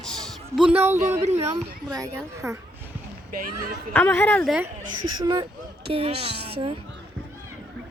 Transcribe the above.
Bu ne olduğunu bilmiyorum. Buraya gel. Ha. Ama herhalde şuna gelirse.